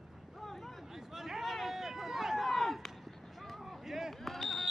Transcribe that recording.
Yeah.